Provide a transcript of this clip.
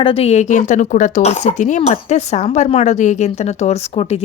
ಮಾಡೋದು ಹೇಗೆ ಅಂತಲೂ ಕೂಡ ತೋರಿಸಿದ್ದೀನಿ, ಮತ್ತು ಸಾಂಬಾರು ಮಾಡೋದು ಹೇಗೆ ಅಂತಲೂ ತೋರಿಸ್ಕೊಟ್ಟಿದ್ದೀನಿ.